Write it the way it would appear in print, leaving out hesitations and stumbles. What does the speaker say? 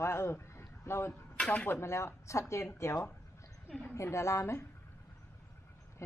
ว่า เออ เราซ้อมบทมาแล้ว ชัดเจนเจ๋ว เห็นดาราไหม?